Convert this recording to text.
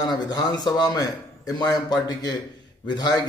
विधानसभा में MIM party के विधायक।